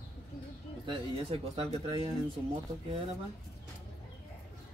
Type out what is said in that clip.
Usted, ¿y ese costal que traía en su moto qué era, va?